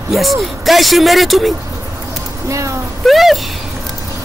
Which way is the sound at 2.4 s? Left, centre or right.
Right.